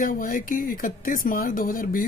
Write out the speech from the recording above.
हुआ है कि 31 मार्च 2020।